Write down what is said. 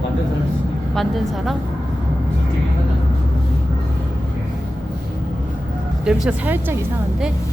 만든 사람. 만든 사람? 냄새가 살짝 이상한데?